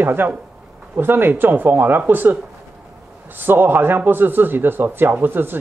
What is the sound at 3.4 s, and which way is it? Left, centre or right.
Speech, right.